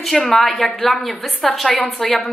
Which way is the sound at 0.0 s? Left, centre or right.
Centre.